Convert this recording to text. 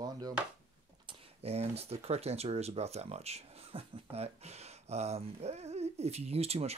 Bondo. And the correct answer is about that much. Right? If you use too much